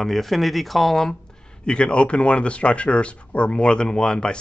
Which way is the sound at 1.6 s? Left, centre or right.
Centre.